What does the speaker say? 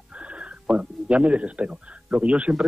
Bueno, ya me desespero. Lo que yo siempre